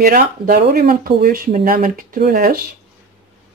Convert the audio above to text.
ضروري ما نقويوش منها، ما نكثروهاش.